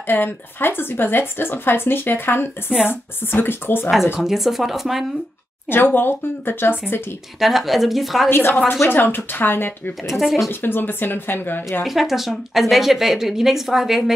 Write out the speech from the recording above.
Falls es übersetzt ist und falls nicht, wer kann, es ist wirklich großartig. Also kommt jetzt sofort auf meinen. Ja. Jo Walton, The Just City. Dann, also die Frage ist auch auf Twitter und total nett übrigens. Tatsächlich? Und ich bin so ein bisschen ein Fangirl, ja. Ich merke das schon. Also die nächste Frage wäre,